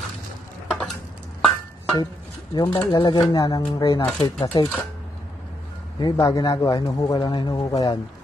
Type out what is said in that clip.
Safe. Yung lalagay niya ng reyna, safe na safe. Yung iba ginagawa, hinuhukay lang na hinuhukay yan.